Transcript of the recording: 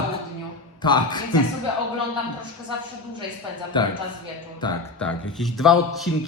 Południu. Tak. Więc ja sobie oglądam troszkę zawsze dłużej, spędzam ten czas wieczór. Tak. Jakieś dwa odcinki.